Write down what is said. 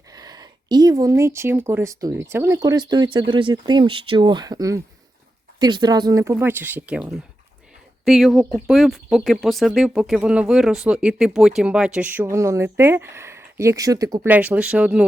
І вони чим користуються? Вони користуються, друзі, тим, що ти ж зразу не побачиш, яке воно. Ти його купив, поки посадив, поки воно виросло, і ти потім бачиш, що воно не те. Якщо ти купляєш лише одну